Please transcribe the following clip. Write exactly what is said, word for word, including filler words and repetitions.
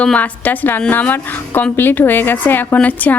তো মাছ টাছ রান্না আমার কমপ্লিট হয়ে গেছে। এখন হচ্ছে।